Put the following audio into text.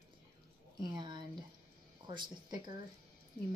And of course, the thicker you